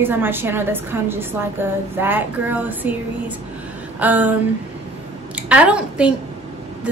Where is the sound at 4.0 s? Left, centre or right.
Centre.